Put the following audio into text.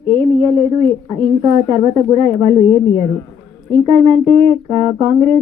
ఏమి ఇవ్వలేదు, ఇంకా తర్వాత కూడా వాళ్ళు ఏమి ఇయ్యరు. ఇంకా ఏమంటే కాంగ్రెస్.